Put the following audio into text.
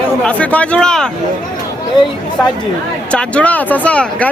আজকে কয় জোড়া? এই চার জোড়া। চাচা।